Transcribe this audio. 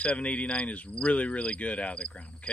789 is really, really good out of the ground, okay?